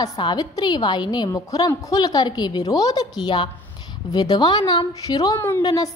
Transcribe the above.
सावित्रीबाई ने मुखरम खुल करके विरोध किया। विधवा नाम शिरोमुंडन।